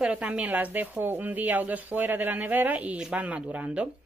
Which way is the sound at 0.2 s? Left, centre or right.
Right.